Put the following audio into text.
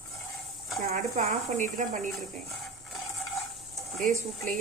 நான் அடுப்பை ஆஃப் பண்ணிட்டு தான் பண்ணிகிட்ருக்கேன். அப்படியே சூட்லேயே.